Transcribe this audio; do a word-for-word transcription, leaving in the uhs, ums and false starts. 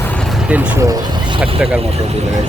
তিনশো ষাট টাকার মতো বিল হয়েছে।